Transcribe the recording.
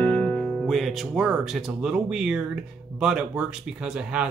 Which works. It's a little weird, but it works because it has